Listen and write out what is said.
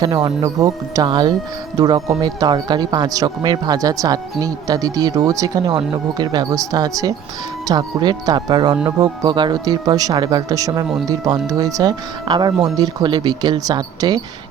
এখানে অন্নভোগ, ডাল, দু রকমের তরকারি, 5 রকমের ভাজা, চাটনি ইত্যাদি দিয়ে রোজ এখানে অন্নভোগের ব্যবস্থা আছে ঠাকুরের। তারপর অন্নভোগ ভোগারতির পর 12:30টার সময় মন্দির বন্ধ হয়ে যায়। আবার মন্দির খোলে বিকেল 4টে।